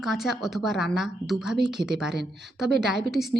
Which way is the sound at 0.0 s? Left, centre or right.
Centre.